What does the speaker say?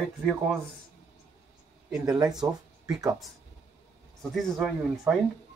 Light vehicles in the likes of pickups. So this is where you will find.